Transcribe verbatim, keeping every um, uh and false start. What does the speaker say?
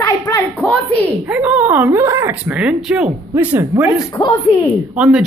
Say bloody coffee. Hang on, relax, man. Chill. Listen, we're It's just coffee. On the.